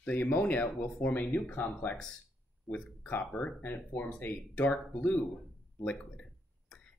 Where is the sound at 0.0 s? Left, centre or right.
Left.